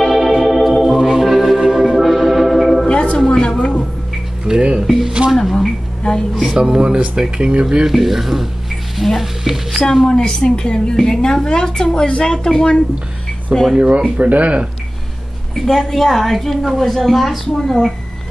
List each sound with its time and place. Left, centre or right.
0.0 s organ: centre
1.6 s music: centre
2.8 s music: left
3.3 s a woman's voice: left
4.5 s speech: right
4.8 s speech: centre
5.3 s a woman's voice: centre
6.0 s a woman's voice: left
6.4 s speech: centre
7.8 s speech: centre
9.7 s a woman's voice: centre
13.7 s speech: right
15.5 s a woman's voice: centre